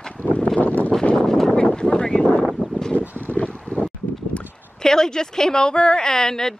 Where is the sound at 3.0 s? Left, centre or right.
Right.